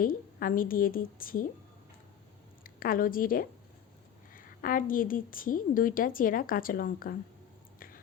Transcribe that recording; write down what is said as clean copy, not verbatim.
আমি দিয়ে দিচ্ছি কালো জিরে আর দিয়ে দিচ্ছি দুইটা চেরা কাঁচা লঙ্কা।